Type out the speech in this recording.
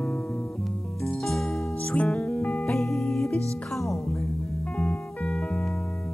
Sweet baby's calling.